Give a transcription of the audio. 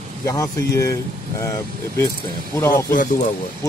यहाँ से ये बेचते हैं। पूरा ऑफिस डूबा हुआ है।